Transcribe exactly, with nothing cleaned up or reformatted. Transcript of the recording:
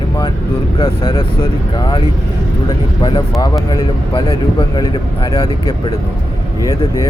ഹനുമാൻ, ദുർഗ, സരസ്വതി, കാളി തുടങ്ങി പല ഭാവങ്ങളിലും പല രൂപങ്ങളിലും ആരാധിക്കപ്പെടുന്നു. ഏത്.